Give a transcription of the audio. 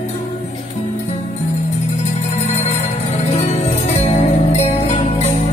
(no speech)